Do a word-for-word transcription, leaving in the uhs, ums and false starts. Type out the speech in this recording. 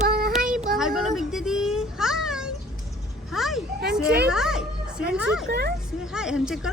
High বলো big দিদি। Hi hi. Handshake? Hi, say hi, say hi, handshake.